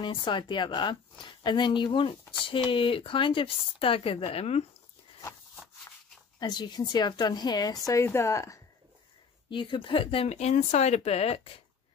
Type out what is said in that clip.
Inside the other, and then you want to kind of stagger them, as you can see I've done here, so that you can put them inside a book.